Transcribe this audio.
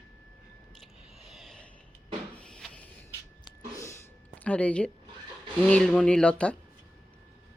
আর এই যে নীলমণি লতা।